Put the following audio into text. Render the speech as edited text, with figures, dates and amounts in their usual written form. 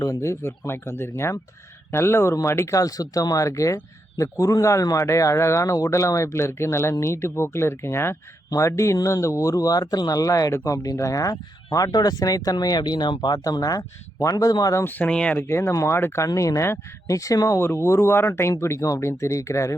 வந்து விற்பனைக்கு வந்துருங்க. நல்ல ஒரு மடிக்கால் சுத்தமாக இருக்குது. இந்த குறுங்கால் மாடு அழகான உடல் அமைப்பில் இருக்குது. நல்லா நீட்டு போக்கில் இருக்குங்க. மடி இன்னும் இந்த ஒரு வாரத்தில் நல்லா எடுக்கும் அப்படின்றாங்க. மாட்டோட சினைத்தன்மை அப்படின்னு நாம் பார்த்தோம்னா 9 மாதம் சினையாக இருக்குது. இந்த மாடு கண்ணு நிச்சயமாக ஒரு வாரம் டைம் பிடிக்கும் அப்படின்னு தெரிவிக்கிறாரு.